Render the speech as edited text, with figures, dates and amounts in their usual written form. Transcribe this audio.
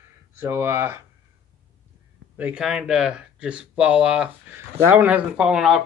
So they kind of just fall off. That one hasn't fallen off.